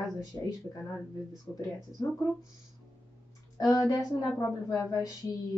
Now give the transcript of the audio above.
Și aici pe canal veți descoperi acest lucru. De asemenea, probabil voi avea și